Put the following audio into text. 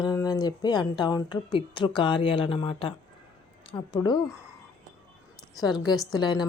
అని చెప్పి అంటూ ఉంటారు. పితృకార్యాలు అన్నమాట. అప్పుడు స్వర్గస్థులైన.